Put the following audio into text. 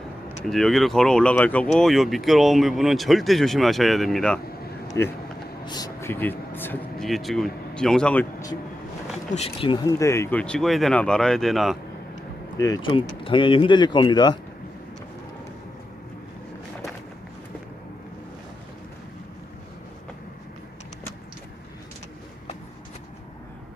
이제 여기를 걸어 올라갈 거고, 요 미끄러운 부분은 절대 조심하셔야 됩니다. 예, 이게 지금 영상을 찍고 싶긴 한데 이걸 찍어야 되나 말아야 되나, 예, 좀 당연히 흔들릴 겁니다.